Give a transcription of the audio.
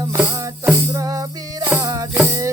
ચંદ્ર બિરાજે.